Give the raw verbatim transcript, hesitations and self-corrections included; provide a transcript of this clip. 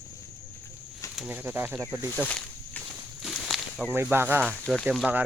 Ganyan katataas na dapat dito. Pag may baka, swerte ang baka.